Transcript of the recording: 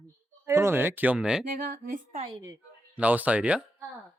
그러네, 귀엽네. 내가 내 스타일. 나오 스타일이야? 어.